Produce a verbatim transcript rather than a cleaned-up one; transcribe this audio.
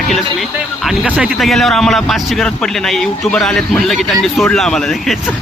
केलंच मी. आणि कसं आहे, तिथं गेल्यावर आम्हाला पासची गरज पडली नाही. युट्यूबर आलेत म्हणलं की त्यांनी सोडलं आम्हाला लगेच.